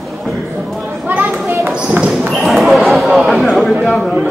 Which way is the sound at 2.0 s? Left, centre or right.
Centre.